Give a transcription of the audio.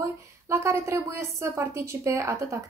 La care trebuie să participe atât.